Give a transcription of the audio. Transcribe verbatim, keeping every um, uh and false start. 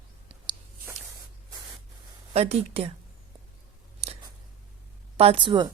अधिक द्या. पाचवं.